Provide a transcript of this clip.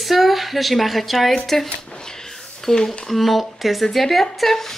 Ça, là, j'ai ma requête pour mon test de diabète.